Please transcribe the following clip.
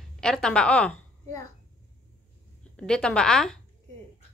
R tambah O. Lo. D tambah A.